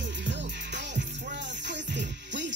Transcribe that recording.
Look back, swirl, twist it. We.